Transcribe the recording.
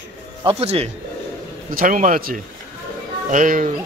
아프지? 너 잘못 맞았지? 에휴.